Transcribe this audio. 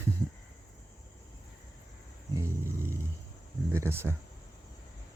എന്ത് രസമാണ്.